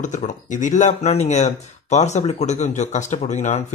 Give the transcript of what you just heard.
கொடுத்துருக்கணும். இது இல்லை அப்படின்னா நீங்கள் பவர் சப்ளை கொடுக்க கொஞ்சம் கஷ்டப்படுவீங்க நான்.